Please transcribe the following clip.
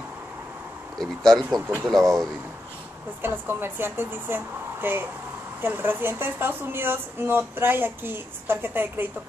Evitar el control de lavado de dinero. Pues que los comerciantes dicen que el residente de Estados Unidos no trae aquí su tarjeta de crédito.